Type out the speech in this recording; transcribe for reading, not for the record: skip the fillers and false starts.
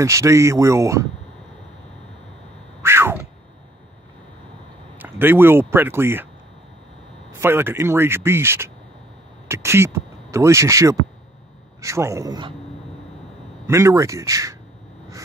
They will practically fight like an enraged beast to keep the relationship strong. Mend the wreckage.